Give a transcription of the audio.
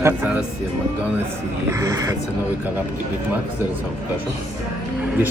Зараз я в Макдональдсі і дегустація нової канапки Big Mac. Зараз вам покажу.